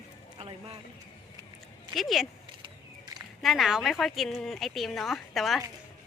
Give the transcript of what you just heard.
อร่อยมาก เย็นๆหน้าหนาวไม่ค่อยกินไอติมเนาะแต่ว่า